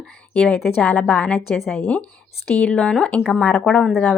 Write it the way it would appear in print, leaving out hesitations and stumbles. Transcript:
ఇవైతే చాలా బాగా నచ్చేసాయి. స్టీల్లోను ఇంకా మర కూడా ఉంది కాబట్టి.